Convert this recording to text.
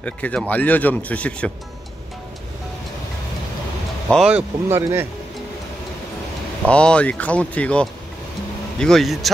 이렇게 좀 알려 좀 주십시오. 아유, 봄날이네. 아, 이 카운티 이거 2차.